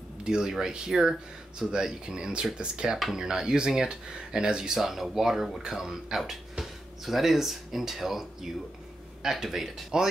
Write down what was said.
dealie right here so that you can insert this cap when you're not using it, and as you saw, no water would come out. So that is until you activate it. All